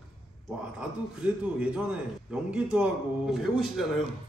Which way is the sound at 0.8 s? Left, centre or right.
Centre.